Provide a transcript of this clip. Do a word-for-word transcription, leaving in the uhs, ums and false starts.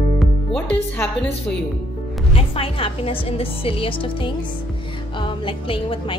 What is happiness for you? I find happiness in the silliest of things, um, like playing with my